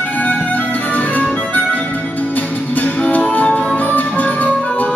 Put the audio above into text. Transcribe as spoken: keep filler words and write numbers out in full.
(no speech)